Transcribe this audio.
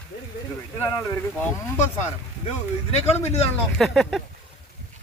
വമ്പൻ സാധനം. ഇത് ഇതിനേക്കാളും വലുതാണല്ലോ.